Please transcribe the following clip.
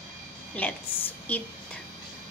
Let's eat.